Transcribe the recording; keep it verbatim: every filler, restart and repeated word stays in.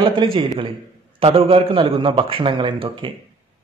കേരളത്തിലെ ജയിലുകളിൽ തടവുകാർക്ക് നൽകുന്ന ഭക്ഷണങ്ങൾ എന്തൊക്കെ?